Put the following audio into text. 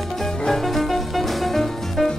(no speech)